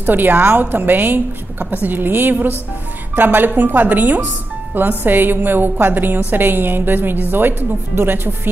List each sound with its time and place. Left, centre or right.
0.0 s a woman's voice: right